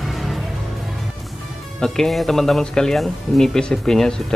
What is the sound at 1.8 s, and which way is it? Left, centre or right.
Speech, centre.